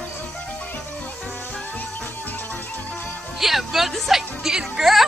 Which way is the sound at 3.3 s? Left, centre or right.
Centre.